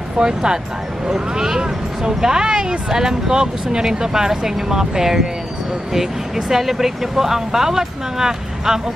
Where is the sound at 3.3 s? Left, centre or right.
Right.